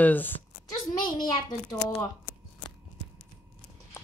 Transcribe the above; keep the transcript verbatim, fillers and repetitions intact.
Just meet me at the door.